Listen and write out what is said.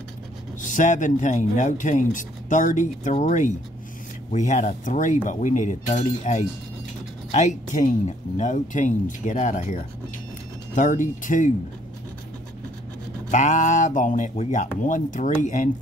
17, no teens. 33. We had a 3, but we needed 38. 18, no teens. Get out of here. 32. 5 on it. We got 1, 3, and